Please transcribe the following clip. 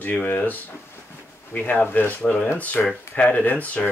Do is we have this little insert, padded insert.